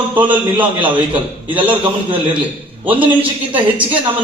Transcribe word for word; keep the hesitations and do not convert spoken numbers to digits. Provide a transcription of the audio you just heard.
Toll ಅಲ್ಲಿ ನಿಲ್ಲೋಂಗಿಲ್ಲ vehicle. ಇದೆಲ್ಲರ ಗಮನದಲ್ಲಿ ಇರ್ಲಿ. ಒಂದು ನಿಮಿಷಕ್ಕಿಂತ ಹೆಚ್ಚಿಗೆ ನಮ್ಮ.